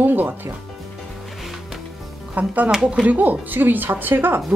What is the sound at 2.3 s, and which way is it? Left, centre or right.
A woman's voice, right.